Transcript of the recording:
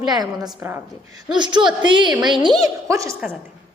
Насправді. Ну що ти мені хочеш сказати?